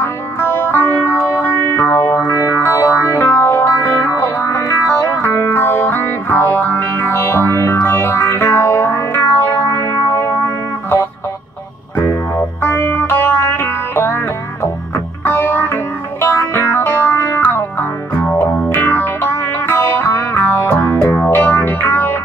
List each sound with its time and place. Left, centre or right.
0.0 s music: left
12.4 s music: left